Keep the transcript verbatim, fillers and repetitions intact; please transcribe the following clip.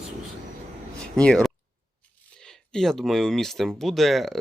Ні. Я думаю, місцем буде.